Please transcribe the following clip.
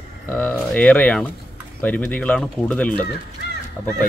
ഏറെയാണ്, പരിമിതികളാണ് കൂടുതലുള്ളത്. അപ്പോൾ.